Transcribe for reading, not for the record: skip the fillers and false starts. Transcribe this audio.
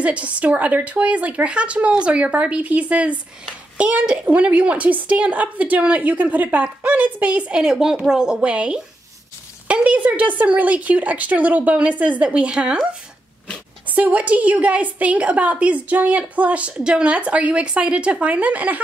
Use it to store other toys like your Hatchimals or your Barbie pieces. And whenever you want to stand up the donut, you can put it back on its base and it won't roll away. And these are just some really cute extra little bonuses that we have. So what do you guys think about these giant plush donuts? Are you excited to find them? And